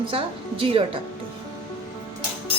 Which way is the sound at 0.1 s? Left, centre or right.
Right.